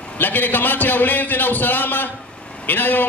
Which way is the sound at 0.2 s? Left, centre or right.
Left.